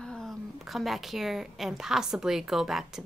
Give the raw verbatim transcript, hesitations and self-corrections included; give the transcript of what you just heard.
Um, come back here and possibly go back to